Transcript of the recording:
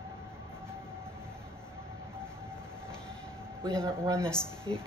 We haven't run this